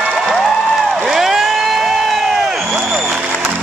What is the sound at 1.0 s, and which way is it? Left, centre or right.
Crowd, centre.